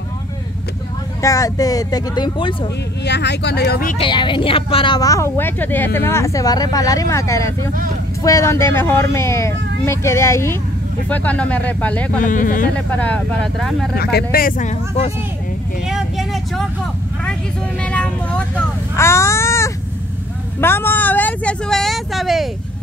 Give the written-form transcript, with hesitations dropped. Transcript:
Te quitó impulso. Y ajá, y cuando yo vi que ya venía para abajo, huecho, dije, se va a resbalar y me va a caer encima. Fue donde mejor me quedé ahí. Y fue cuando me resbalé, cuando quise hacerle para atrás, me resbalé. ¿A qué pesan esas cosas? Leo tiene choco. Frankie, súbeme la moto. Ah, vamos a ver si él sube esa, ve.